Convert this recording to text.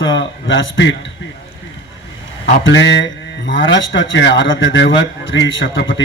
व्यासपीठ आपले महाराष्ट्राचे आराध्य दैवत श्री छत्रपती.